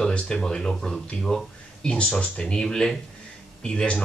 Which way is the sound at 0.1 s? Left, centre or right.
Centre.